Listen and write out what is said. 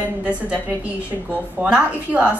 Then this is definitely you should go for. Now if you ask